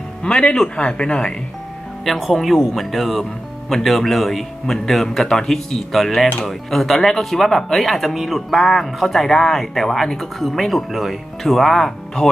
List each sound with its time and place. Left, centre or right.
0.2 s speech: centre
2.0 s speech: centre